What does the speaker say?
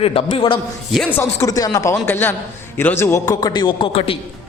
డబ్బు ఇవ్వడం ఏం సంస్కృతి అన్న పవన్ కళ్యాణ్ ఈరోజు ఒక్కొక్కటి ఒక్కొక్కటి.